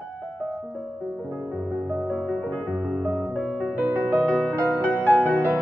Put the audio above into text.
(no speech)